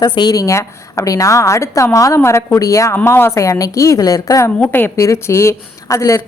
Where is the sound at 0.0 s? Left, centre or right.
Left.